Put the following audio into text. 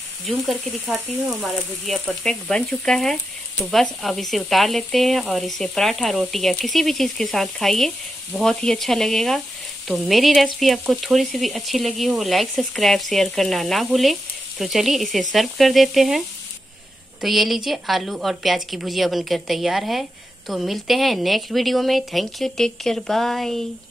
Zoom करके दिखाती हूँ, हमारा भुजिया परफेक्ट बन चुका है। तो बस अब इसे उतार लेते हैं और इसे पराठा, रोटी या किसी भी चीज़ के साथ खाइए, बहुत ही अच्छा लगेगा। तो मेरी रेसिपी आपको थोड़ी सी भी अच्छी लगी हो, like, subscribe, share करना ना भूलें। तो चलिए इसे सर्व कर देते हैं। तो ये लीजिए, आलू और प्याज की भुजिया बनकर तैयार है। तो मिलते हैं नेक्स्ट वीडियो में। Thank you, take care, bye.